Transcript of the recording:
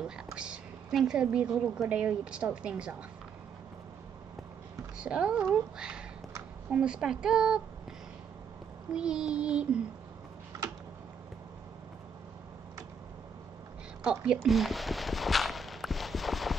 House. I think that would be a little good area to start things off. So, almost back up. We. Oh, yep.